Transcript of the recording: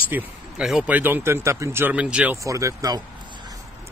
I hope I don't end up in German jail for that now.